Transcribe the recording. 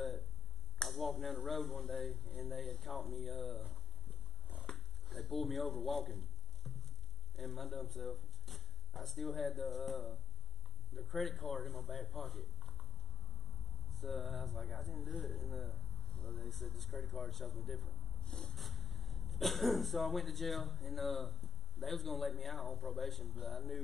But I was walking down the road one day, and they had caught me. They pulled me over walking, and my dumb self, I still had the credit card in my back pocket. So I was like, I didn't do it, and well, they said this credit card shows me different. So I went to jail, and they was gonna let me out on probation, but I knew.